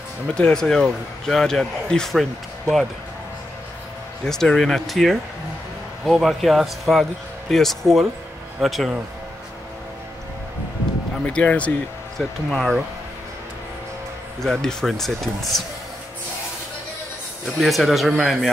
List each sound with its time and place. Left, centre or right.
0.3 s speech: centre
4.2 s a man's voice: centre
11.2 s speech: centre
12.2 s a man's voice: centre
14.4 s a man's voice: centre
17.6 s a man's voice: centre